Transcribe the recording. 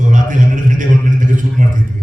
ರಾತ್ರಿ 12 ಗಂಟೆ, 1 ಗಂಟೆ ತನಕ ಶೂಟ್ ಮಾಡ್ತಿದ್ವಿ.